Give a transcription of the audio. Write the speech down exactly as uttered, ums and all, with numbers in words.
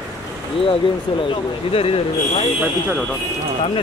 ये अगेंस्ट से लाइट गया। इधर इधर इधर। मैं पीछे जाता हूँ। सामने।